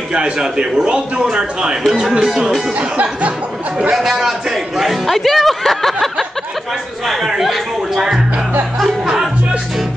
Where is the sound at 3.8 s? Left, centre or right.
Centre.